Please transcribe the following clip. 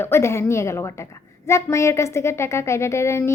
ওই দেখেন নিয়ে গেল টাকা। যাক, মাইয়ের কাছ থেকে টাকা কাইরা টাইরা নিয়ে।